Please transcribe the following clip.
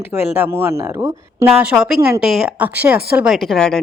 వెళ్దాము అన్నారు. నా షాపింగ్ అంటే అక్షయ్ అస్సలు బయటికి రాడండి.